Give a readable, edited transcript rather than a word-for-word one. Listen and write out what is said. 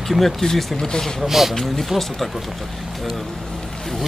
Мы активисты, мы тоже громада, мы не просто так вот это.